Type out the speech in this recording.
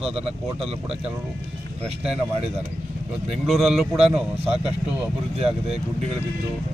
ಅದನ್ನು ಕೋರ್ಟಲ್ಲೂ ಕೂಡ ಕೆಲವರು ಪ್ರಶ್ನೆಯನ್ನು ಮಾಡಿದ್ದಾರೆ. ಇವತ್ತು ಬೆಂಗಳೂರಲ್ಲೂ ಕೂಡ ಸಾಕಷ್ಟು ಅಭಿವೃದ್ಧಿ ಆಗಿದೆ, ಗುಂಡಿಗಳು ಬಿದ್ದು.